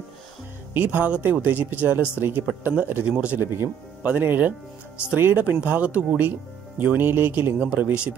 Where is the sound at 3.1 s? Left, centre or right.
Right.